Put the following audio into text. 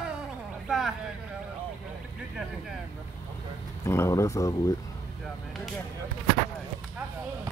Bye. Good game, bro. No, that's over with. Good job, man. Good job. Absolutely.